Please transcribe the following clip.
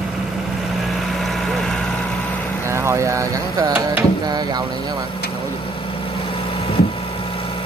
Hồi gắn khúc gào này nha các bạn.